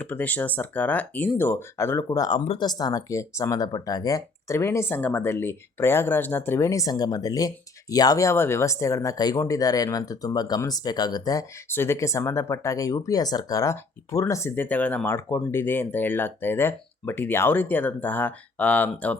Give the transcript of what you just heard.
ಉತ್ತರ ಪ್ರದೇಶದ ಸರ್ಕಾರ ಇಂದು ಅದರಲ್ಲೂ ಕೂಡ ಅಮೃತ ಸ್ಥಾನಕ್ಕೆ ಸಂಬಂಧಪಟ್ಟ ಹಾಗೆ ತ್ರಿವೇಣಿ ಸಂಗಮದಲ್ಲಿ, ಪ್ರಯಾಗ್ರಾಜ್ನ ತ್ರಿವೇಣಿ ಸಂಗಮದಲ್ಲಿ ಯಾವ್ಯಾವ ವ್ಯವಸ್ಥೆಗಳನ್ನ ಕೈಗೊಂಡಿದ್ದಾರೆ ಅನ್ನುವಂಥದ್ದು ತುಂಬ ಗಮನಿಸಬೇಕಾಗುತ್ತೆ. ಸೊ ಇದಕ್ಕೆ ಸಂಬಂಧಪಟ್ಟಾಗೆ UPA ಸರ್ಕಾರ ಪೂರ್ಣ ಸಿದ್ಧತೆಗಳನ್ನ ಮಾಡಿಕೊಂಡಿದೆ ಅಂತ ಹೇಳಲಾಗ್ತಾ ಇದೆ. ಬಟ್ ಇದು ಯಾವ ರೀತಿಯಾದಂತಹ